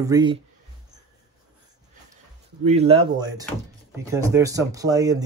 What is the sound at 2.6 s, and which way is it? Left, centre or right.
Speech, centre.